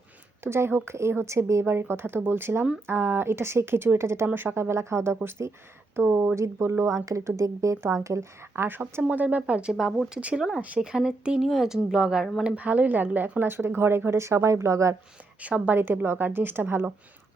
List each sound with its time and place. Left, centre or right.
0.4 s speech: right
4.4 s a woman's voice: right
6.3 s speech: right
8.5 s a woman's voice: right
9.0 s a woman's voice: right
13.5 s speech: right
15.4 s speech: right
15.8 s a woman's voice: right